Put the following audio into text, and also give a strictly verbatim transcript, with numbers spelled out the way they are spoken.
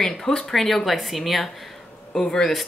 Postprandial glycemia over this.